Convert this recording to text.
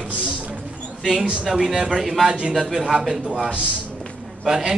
Things na we never imagined that will happen to us. But